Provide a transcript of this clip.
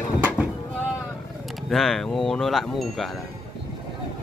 Nah, ngono lak munggah lah.